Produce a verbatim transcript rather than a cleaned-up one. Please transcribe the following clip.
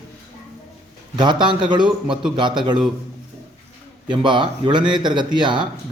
ಘಾತಾಂಕಗಳು ಮತ್ತು ಘಾತಗಳು ಎಂಬ ಏಳನೇ ತರಗತಿಯ.